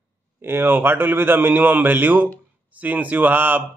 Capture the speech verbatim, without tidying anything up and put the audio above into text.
Uh, what will be the minimum value? Since you have